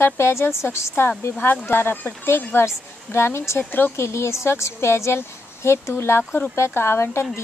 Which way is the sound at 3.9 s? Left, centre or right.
Left.